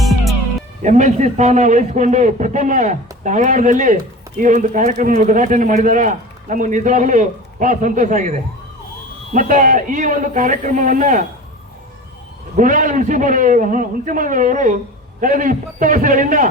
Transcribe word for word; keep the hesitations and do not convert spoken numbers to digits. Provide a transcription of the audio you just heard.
M L C ಸ್ಥಾನ ವಹಿಸಿಕೊಂಡು ಪ್ರಥಮ ಧಾರವಾಡದಲ್ಲಿ ಈ ಒಂದು ಕಾರ್ಯಕ್ರಮ ಉದ್ಘಾಟನೆ ಮಾಡಿದಾರ. ನಮಗೆ ನಿಜವಾಗ್ಲೂ ಬಹಳ ಸಂತೋಷ ಆಗಿದೆ. ಮತ್ತು ಈ ಒಂದು ಕಾರ್ಯಕ್ರಮವನ್ನ ಗುರುರಾಜ್ ಹುಣಸಿಮರ ಹುಣಸಿಮರವರು ಕಳೆದ ಇಪ್ಪತ್ತು ವರ್ಷಗಳಿಂದ.